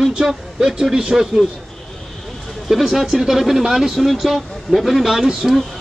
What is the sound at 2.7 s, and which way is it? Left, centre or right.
Speech, centre.